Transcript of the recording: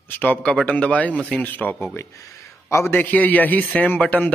Stop का button दबाए, machine stop हो गई। अब देखिए यही सेम बटन।